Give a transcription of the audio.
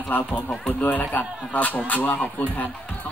ครับผมขอบคุณด้วยแล้วกันนะครับผมถือว่าขอบคุณแทน